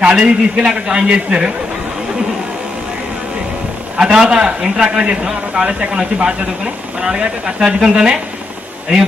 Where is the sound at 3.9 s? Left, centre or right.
Centre.